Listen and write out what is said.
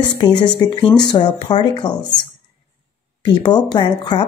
Spaces between soil particles. People plant crops.